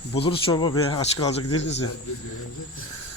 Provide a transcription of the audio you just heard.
Buluruz çorba be, aç kalacak değiliz ya.